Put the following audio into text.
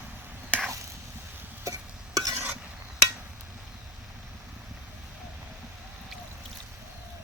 (no speech)